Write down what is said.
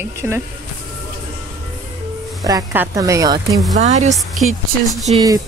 Né? Pra cá também, ó, tem vários kits de